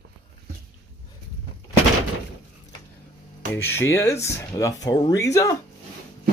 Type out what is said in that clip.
Here she is, the freezer.